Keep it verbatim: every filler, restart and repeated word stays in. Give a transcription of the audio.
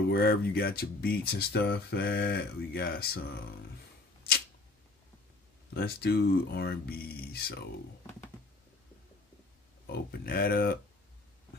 Wherever you got your beats and stuff at, we got some. Let's do R and B. So open that up.